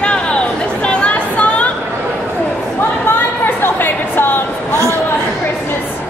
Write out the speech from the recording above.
This is our last song. One of my personal favorite songs, All I Want for Christmas.